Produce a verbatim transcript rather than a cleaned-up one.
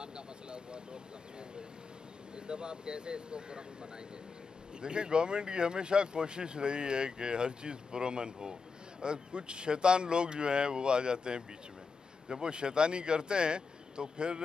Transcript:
का मसला हुआ, लोग ज़ख्मी हुए, इस दफ़ा आप कैसे इसको पुरअमन बनाएंगे? देखिए, गवर्नमेंट की हमेशा कोशिश रही है कि हर चीज़ पुरअमन हो। और कुछ शैतान लोग जो हैं वो आ जाते हैं बीच में, जब वो शैतानी करते हैं तो फिर।